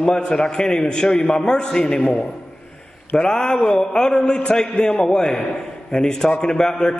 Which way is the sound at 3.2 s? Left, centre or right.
Centre.